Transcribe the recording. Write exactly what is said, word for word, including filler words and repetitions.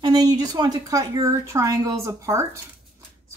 And then you just want to cut your triangles apart. So